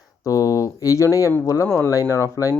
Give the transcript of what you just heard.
তো এই জন্যই আমি বললাম অনলাইন আর অফলাইন।